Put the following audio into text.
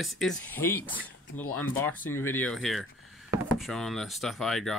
This is Haight. A little unboxing video here, showing the stuff I got.